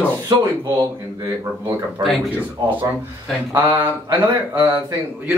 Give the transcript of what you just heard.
So involved in the Republican Party, which is awesome. Thank you. Another thing, you